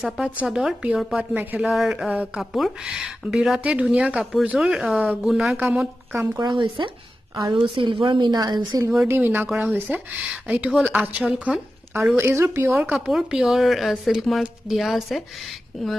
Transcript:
পাত চাদৰ, পিয়ৰ পাট মেখেলাৰ কাপোৰ, বিৰাটেই ধুনীয়া কাপোৰযোৰ। গুণাৰ কামত কাম কৰা হৈছে আৰু চিলভাৰ দি মীনা কৰা হৈছে। এইটো হ'ল আঁচলখন আৰু এইযোৰ পিয়ৰ কাপোৰ, পিয়ৰ চিল্ক মাৰ্ক দিয়া আছে।